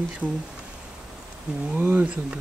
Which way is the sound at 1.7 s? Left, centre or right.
Right.